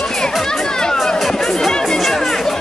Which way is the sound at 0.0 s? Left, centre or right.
Centre.